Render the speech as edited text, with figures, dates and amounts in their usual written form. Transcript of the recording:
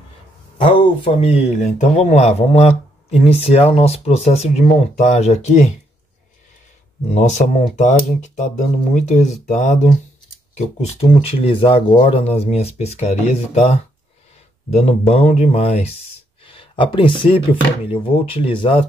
Aô, família, então vamos lá iniciar o nosso processo de montagem aqui. Nossa montagem que está dando muito resultado, que eu costumo utilizar agora nas minhas pescarias e tá dando bom demais. A princípio, família, eu vou utilizar